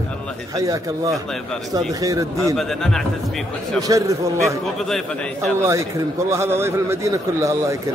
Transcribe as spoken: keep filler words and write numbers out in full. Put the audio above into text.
الله يسلمك. حياك الله. الله يبارك فيك. أستاذ خير الدين. ابدا أنا اعتز فيك واتشرف مشرف والله. بك وبضيفنا ان شاء الله. الله يكرمك والله، هذا ضيف المدينة كلها، الله يكرمك.